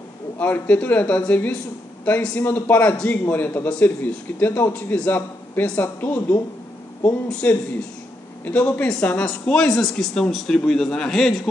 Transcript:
A arquitetura orientada a serviço está em cima do paradigma orientado a serviço, que tenta utilizar, pensar tudo como um serviço. Então eu vou pensar nas coisas que estão distribuídas na minha rede.